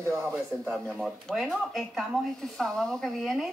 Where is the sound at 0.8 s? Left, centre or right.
Centre.